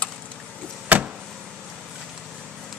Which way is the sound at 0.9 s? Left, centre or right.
Right.